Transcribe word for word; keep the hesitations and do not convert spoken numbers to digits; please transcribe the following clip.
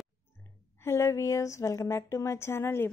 Hello viewers, welcome back to my channel.